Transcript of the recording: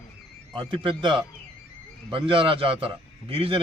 అతిపెద్ద బంజారా జాతర గిరిజన.